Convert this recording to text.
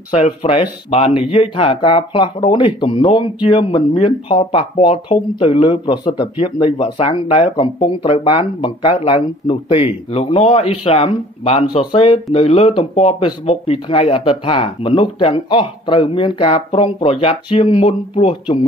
Selfresh បាននិយាយថាការផ្លាស់ប្ដូរនេះទំនងជាមិនមានផលប៉ះពាល់ធំទៅលើប្រសិទ្ធភាពនៃវ៉ាក់សាំងដែលកំពុងត្រូវបានបង្កើតឡើងនោះទេ។ លោក Noor Isham បានសរសេរនៅលើទំព័រ Facebook ពីថ្ងៃអាទិត្យថា មនុស្សទាំងអស់ត្រូវមានការប្រុងប្រយ័ត្នជាងមុនព្រោះជំ